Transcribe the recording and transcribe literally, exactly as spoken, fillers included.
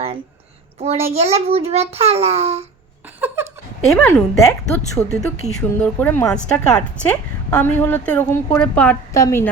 পড়ে গেলে বুঝবে ঠেলা। এ মানু, দেখ তোর ছতি তো কি সুন্দর করে মাছটা কাটছে। আমি হলে তো এরকম করে পারতামই না।